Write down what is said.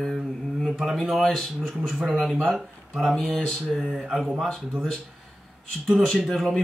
Para mí no es como si fuera un animal, para mí es algo más. Entonces, si tú no sientes lo mismo.